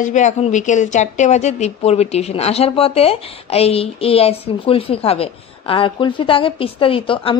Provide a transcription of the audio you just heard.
আসবে এখন বিকেল 4টে বাজে, দীপ পড়বে টিউশন। আসার পথে এই আইসক্রিম কুলফি খাবে। আর কুলফিতে আগে পিস্তা দিত, আমি।